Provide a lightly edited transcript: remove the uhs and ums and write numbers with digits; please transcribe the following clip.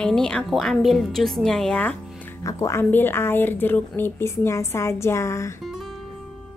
Ini aku ambil jusnya ya. Aku ambil air jeruk nipisnya saja.